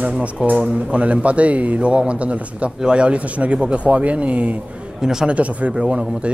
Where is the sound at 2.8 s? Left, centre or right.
Right.